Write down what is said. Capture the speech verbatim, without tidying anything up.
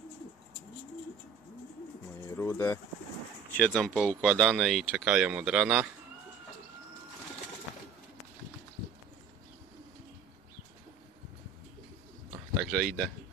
Moje rude siedzą poukładane i czekają od rana. O, także idę.